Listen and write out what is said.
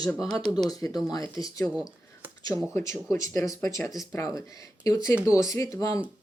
Вже багато досвіду маєте з цього, в чому хочете розпочати справи. І оцей досвід вам.